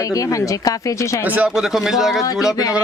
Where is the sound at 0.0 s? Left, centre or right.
Left.